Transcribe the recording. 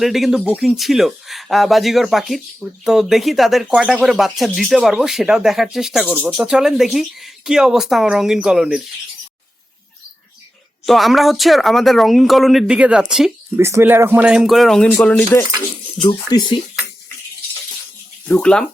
Already কিন্তু booking ছিল বাজিগর পাখির। তো দেখি তাদের কয়টা করে বাচ্চা দিতে পারবো সেটাও দেখার চেষ্টা করব। তো চলেন দেখি কি অবস্থা আমার রঙিন কলোনির। তো আমরা হচ্ছে আমাদের রঙিন কলোনির দিকে যাচ্ছি। বিসমিল্লাহির রহমানির রহিম করে রঙিন কলোনিতে ঢুকতেছি, ঢুকলাম।